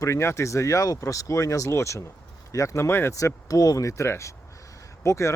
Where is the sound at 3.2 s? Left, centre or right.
Left.